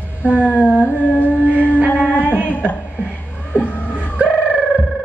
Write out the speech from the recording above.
อะไร